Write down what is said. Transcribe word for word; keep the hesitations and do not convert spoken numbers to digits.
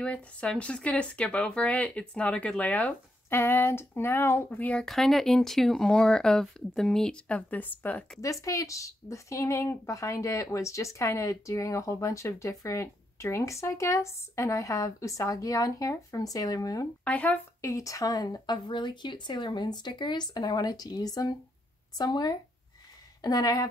With, so I'm just gonna skip over it. It's not a good layout. And now we are kind of into more of the meat of this book. This page, the theming behind it was just kind of doing a whole bunch of different drinks, I guess. And I have Usagi on here from Sailor Moon. I have a ton of really cute Sailor Moon stickers and I wanted to use them somewhere. And then I have